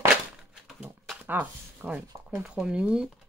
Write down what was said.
Bon. Ah, quand même. Compromis.